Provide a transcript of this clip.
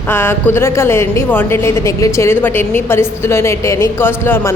కుదరక లేదండి, వాంటెడ్ అయితే నెగ్లెక్ట్ చేయలేదు. బట్ ఎన్ని పరిస్థితుల్లో అయినా ఎట్ ఎనీ కాస్ట్లో మన.